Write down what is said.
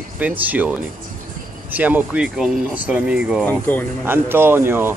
Pensioni. Siamo qui con il nostro amico Antonio.